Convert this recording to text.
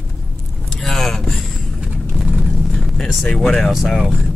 Let's see what else. Oh,